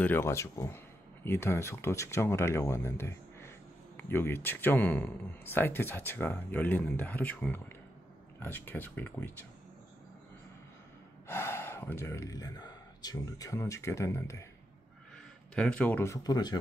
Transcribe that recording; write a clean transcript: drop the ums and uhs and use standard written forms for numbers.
느려가지고 인터넷 속도 측정을 하려고 하는데 여기 측정 사이트 자체가 열리는데 하루 종일 걸려요. 아직 계속 읽고 있죠. 언제 열릴래나. 지금도 켜놓은 지 꽤 됐는데 대략적으로 속도를.